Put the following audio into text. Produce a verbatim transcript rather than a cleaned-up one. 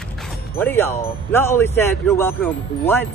One of y'all not only said you're welcome once,